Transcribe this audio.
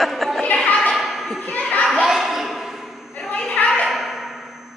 You can't have it. You can't have it. I don't want you to have it.